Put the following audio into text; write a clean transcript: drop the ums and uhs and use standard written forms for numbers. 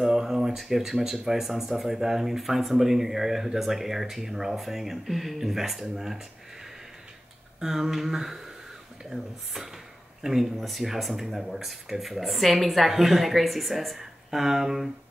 So I don't like to give too much advice on stuff like that. I mean, find somebody in your area who does like ART and Rolfing and invest in that. What else? I mean, unless you have something that works good for that. Same exact thing that Gracie says.